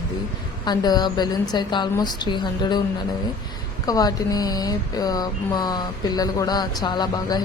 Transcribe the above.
And balloons అయితే almost 300 ఉన్నవి. ఇంకా వాటిని మా పిల్లలు కూడా చాలా బాగా.